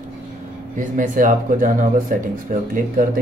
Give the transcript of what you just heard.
इसमें से आपको जाना होगा सेटिंग्स पे और क्लिक करते।